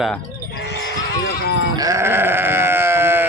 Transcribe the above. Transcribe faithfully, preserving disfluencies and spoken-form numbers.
ఇది ఒక.